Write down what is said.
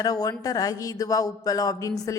ஒன்றராகி இதுவா உப்பளம் அப்படின்னு சொல்லி.